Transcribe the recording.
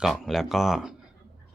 กล่องแล้วก็